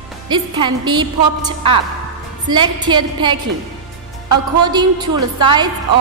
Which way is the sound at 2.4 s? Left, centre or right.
Centre.